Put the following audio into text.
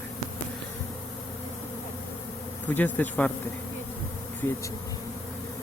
24 kwiecień.